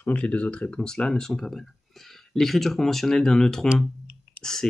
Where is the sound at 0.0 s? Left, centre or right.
Left.